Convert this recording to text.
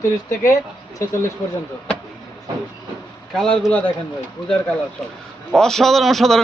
30 থেকে 46 পর্যন্ত। কালারগুলো দেখেন ভাই, পূজার কালার সব। অসাধারণ অসাধারণ।